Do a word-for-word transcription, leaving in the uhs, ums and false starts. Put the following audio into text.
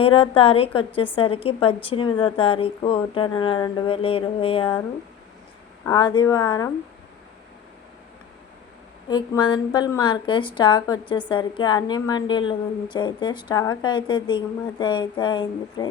ఈరోజు తారీఖు వచ్చేసరికి పద్దెనిమిదో తారీఖు ఒకటో నెల రెండు వేల ఇరవై ఆరు ఆదివారం. ఇక మదనపల్లి మార్కెట్ స్టాక్ వచ్చేసరికి అన్ని మండీల గురించి అయితే స్టాక్ అయితే దిగుమతి అయితే అయింది ఫ్రెండ్స్.